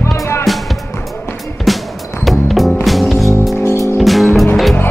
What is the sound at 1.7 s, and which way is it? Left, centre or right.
Music, centre.